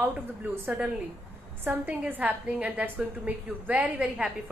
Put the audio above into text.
Out of the blue, suddenly something is happening and that's going to make you very, very happy.